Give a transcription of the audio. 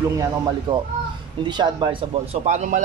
Yan o maliko. Hindi siya advisable. So paano